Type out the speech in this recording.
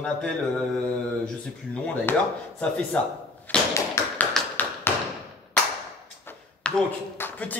Appelle, je sais plus le nom d'ailleurs, ça fait ça. Donc, petit